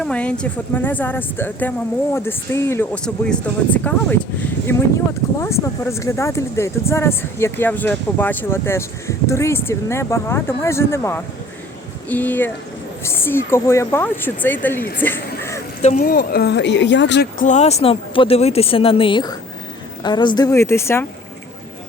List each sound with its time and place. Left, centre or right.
0.0 s speech: centre
5.4 s speech: centre
15.0 s music: centre
15.8 s speech: left; by 21.1 s centre